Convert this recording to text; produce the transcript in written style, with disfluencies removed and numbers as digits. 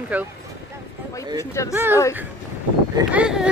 Cool. Why are you pushing me down the slope?